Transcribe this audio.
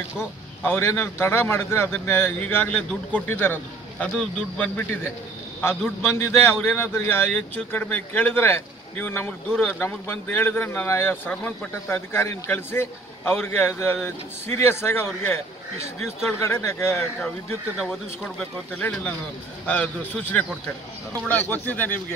ಅವ್ರೇನಾದ್ರು ತಡ ಮಾಡಿದ್ರೆ ಅದನ್ನೇ ಈಗಾಗಲೇ ದುಡ್ಡು ಕೊಟ್ಟಿದ್ದಾರೆ, ಅದು ದುಡ್ಡು ಬಂದ್ಬಿಟ್ಟಿದೆ. ಆ ದುಡ್ಡು ಬಂದಿದೆ. ಅವ್ರೇನಾದ್ರು ಹೆಚ್ಚು ಕಡಿಮೆ ಕೇಳಿದರೆ ನೀವು ನಮಗೆ ಬಂದು ಹೇಳಿದ್ರೆ ನಾನು ಸಂಬಂಧಪಟ್ಟಂಥ ಅಧಿಕಾರಿನ ಕಳಿಸಿ ಅವ್ರಿಗೆ ಸೀರಿಯಸ್ ಆಗಿ ಅವ್ರಿಗೆ ಇಷ್ಟು ದಿವಸದೊಳಗಡೆ ವಿದ್ಯುತ್ತನ್ನು ಒದಗಿಸ್ಕೊಡ್ಬೇಕು ಅಂತ ಹೇಳಿ ನಾನು ಅದು ಸೂಚನೆ ಕೊಡ್ತೇನೆ. ಕೂಡ ಗೊತ್ತಿದೆ ನಿಮಗೆ.